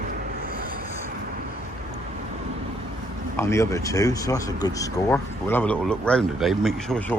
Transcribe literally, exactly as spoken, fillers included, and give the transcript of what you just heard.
On the other two, so that's a good score. We'll have a little look round today, make sure it's all